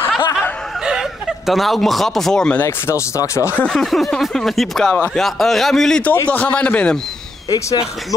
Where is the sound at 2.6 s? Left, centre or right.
Left.